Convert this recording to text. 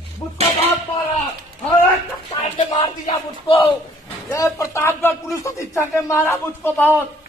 मुझको बहुत मारा, अरे कप्तान ने मार दिया मुझको। ये प्रतापगढ़ पुलिस अधीक्षक ने मारा मुझको बहुत।